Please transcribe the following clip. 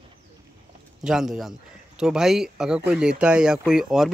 जान दो जान दो। तो भाई अगर कोई लेता है या कोई और।